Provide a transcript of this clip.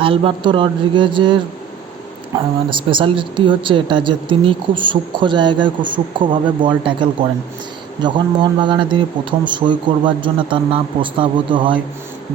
Alberto রড্রিগেজের মানে speciality হচ্ছে এটা যে তিনি খুব সূক্ষ্ম জায়গায় খুব সূক্ষ্মভাবে বল ট্যাকেল করেন। যখন মোহনবাগানে তিনি প্রথম সই করবার জন্য তার নাম প্রস্তাবিত হয়।